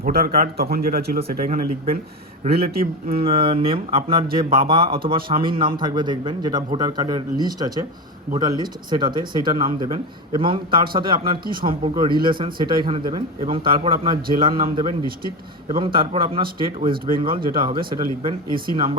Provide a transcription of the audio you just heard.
Voter card তখন যেটা ছিল সেটা এখানে লিখবেন। রিলেটিভ নেম, আপনার যে বাবা অথবা স্বামীর নাম থাকবে দেখবেন, যেটা ভোটার কার্ডের লিস্ট আছে, ভোটার লিস্ট, সেটাতে সেইটার নাম দেবেন এবং তার সাথে আপনার কি সম্পর্ক, রিলেশন, সেটা এখানে দেবেন। এবং তারপর আপনার জেলার নাম দেবেন, ডিস্ট্রিক্ট, এবং তারপর আপনার স্টেট ওয়েস্ট বেঙ্গল যেটা হবে সেটা লিখবেন, এসি নাম্বার।